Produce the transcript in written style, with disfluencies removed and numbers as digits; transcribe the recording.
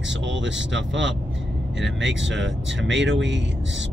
All this stuff up, and it makes a tomatoey,